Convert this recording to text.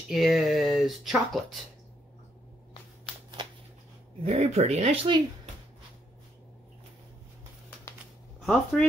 Is chocolate. Very pretty. And actually, all three